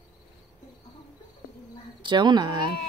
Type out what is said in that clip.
Jonah.